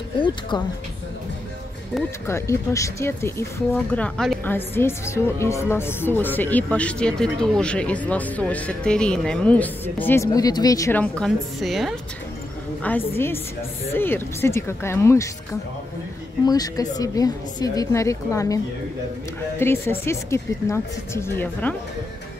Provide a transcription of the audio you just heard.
Утка. Утка и паштеты, и фуагра. А здесь все из лосося. И паштеты тоже из лосося. Террины, мусс. Здесь будет вечером концерт. А здесь сыр. Посмотрите, какая мышка. Мышка себе сидит на рекламе. Три сосиски 15 евро.